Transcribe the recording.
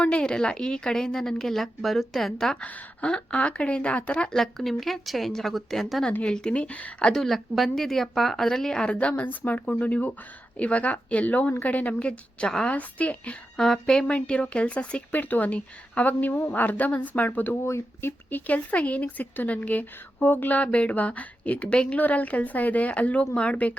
ಇರಲ್ಲ, ಈ ಕಡೆಯಿಂದ ನನಗೆ ಲಕ್ ಬರುತ್ತೆ ಅಂತ. ಆ ಕಡೆಯಿಂದ ಆ ಥರ ಲಕ್ ನಿಮಗೆ ಚೇಂಜ್ ಆಗುತ್ತೆ ಅಂತ ನಾನು ಹೇಳ್ತೀನಿ. ಅದು ಲಕ್ ಬಂದಿದೆಯಪ್ಪ, ಅದರಲ್ಲಿ ಅರ್ಧ ಮನ್ಸು ಮಾಡಿಕೊಂಡು ನೀವು ಇವಾಗ ಎಲ್ಲೋ ಒಂದು ಕಡೆ ನಮಗೆ ಜಾಸ್ತಿ ಪೇಮೆಂಟ್ ಇರೋ ಕೆಲಸ ಸಿಕ್ಬಿಡ್ತು ಅನ್ನಿ, ಆವಾಗ ನೀವು ಅರ್ಧ ಮನ್ಸು ಮಾಡ್ಬೋದು, ಓ, ಈ ಕೆಲಸ ಏನಕ್ಕೆ ಸಿಕ್ತು ನನಗೆ, ಹೋಗ್ಲಾ ಬೇಡವಾ, ಈಗ ಬೆಂಗಳೂರಲ್ಲಿ ಕೆಲಸ ಇದೆ, ಅಲ್ಲೋಗಿ ಮಾಡಬೇಕಾ.